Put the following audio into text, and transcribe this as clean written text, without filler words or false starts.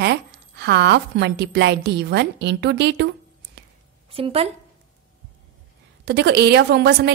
है half multiply d1 into d2, simple. तो देखो area of rhombus हमने।